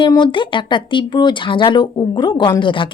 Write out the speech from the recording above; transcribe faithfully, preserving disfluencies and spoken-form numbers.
এর মধ্যে একটা তীব্র ঝাঁঝালো উগ্র গন্ধ থাকে।